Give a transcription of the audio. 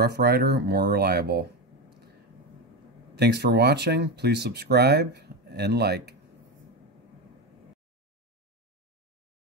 Roughrider more reliable. Thanks for watching. Please subscribe and like.